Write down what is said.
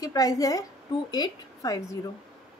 की प्राइस है 2850।